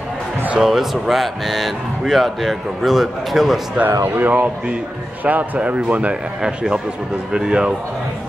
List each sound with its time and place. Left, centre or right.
0.6 s speech: centre
4.2 s speech: right
6.4 s a man's voice: centre